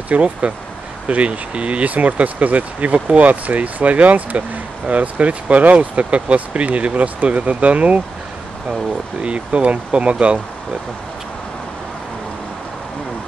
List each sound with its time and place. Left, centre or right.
0.1 s speech: right
9.2 s speech: right